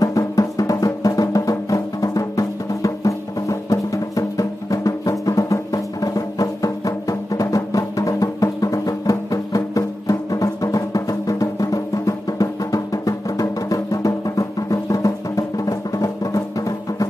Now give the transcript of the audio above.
(no speech)